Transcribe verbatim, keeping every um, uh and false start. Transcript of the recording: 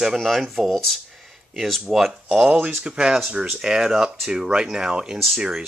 seven nine volts is what all these capacitors add up to right now in series.